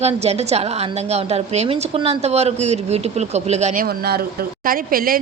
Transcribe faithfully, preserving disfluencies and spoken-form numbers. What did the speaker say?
జంట చాలా అందంగా ఉంటారు. ప్రేమించుకున్నంత వరకు వీరు బ్యూటిఫుల్ కపుల్గానే ఉన్నారు. కానీ పెళ్ళైన.